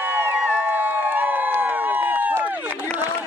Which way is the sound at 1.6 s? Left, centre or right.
Right.